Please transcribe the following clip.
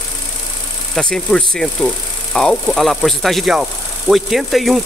Tá 100% álcool. Olha lá, porcentagem de álcool. 81.